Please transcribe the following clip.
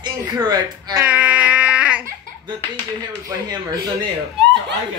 Incorrect. The thing you hit with a hammer is a nail. So I get